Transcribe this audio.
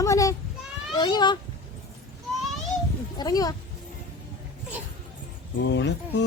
മോനെ, ഇറങ്ങി വാ, ഇറങ്ങി വാ. ഓണപ്പൂ.